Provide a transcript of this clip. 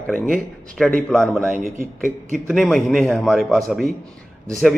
करेंगे, study plan बनाएंगे कि कितने महीने हैं हमारे पास अभी। जैसे अभी।